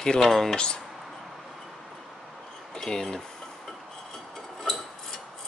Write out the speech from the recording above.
Belongs in.